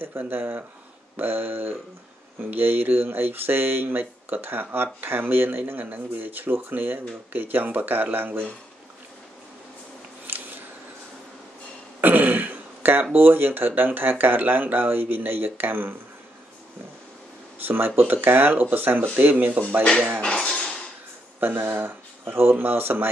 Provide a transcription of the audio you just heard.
ប៉ុន្តែបើនិយាយរឿងអីផ្សេងមិនក៏ថាអត់ថាមានអីហ្នឹងអាហ្នឹងវាឆ្លោះគ្នាគេចង់បង្កើតឡើងវិញ។ ការបួសយើងត្រូវដឹងថាកើតឡើងដោយវិន័យកម្ម។ សម័យពុទ្ធកាលឧបសម្បទាមាន8យ៉ាង ប៉ុន្តែរហូតមកសម័យ